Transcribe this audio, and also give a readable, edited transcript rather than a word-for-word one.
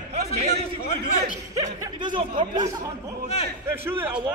How many is he gonna do it? He does it on purpose. Yeah, surely I want.